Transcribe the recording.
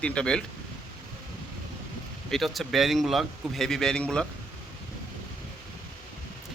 তিনটা বেল্ট। এটা হচ্ছে বেয়ারিং ব্লক, খুব heavy bearing block.